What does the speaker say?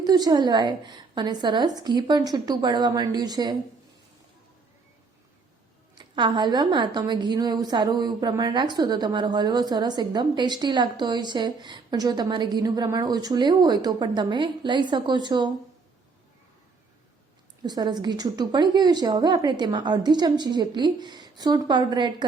લીધું છે હલવાએ અને સરસ ઘી પણ છૂટું પડવા માંડ્યું છે. આ હલવામાં તમે ઘીનું એવું સારું એવું પ્રમાણ રાખશો તો તમારો હલવો સરસ એકદમ ટેસ્ટી લાગતો હોય છે. પણ જો તમારે ઘીનું પ્રમાણ ઓછું લેવું હોય તો પણ તમે લઈ શકો છો. તો સરસ ઘી છૂટું પડી ગયું છે. હવે આપણે તેમાં અડધી ચમચી જેટલી સૂંઠ પાવડર એડ.